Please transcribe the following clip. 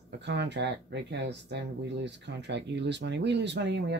a contract, because then we lose the contract, you lose money, we lose money, and we have